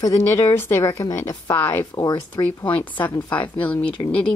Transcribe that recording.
For the knitters, they recommend a 5 or 3.75 millimeter knitting